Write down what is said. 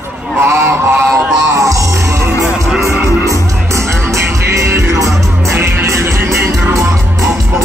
Bow, bow, bow.